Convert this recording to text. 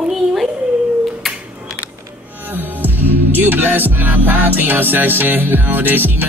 Okay, bye. You blessed when I pop in your section. Nowadays she.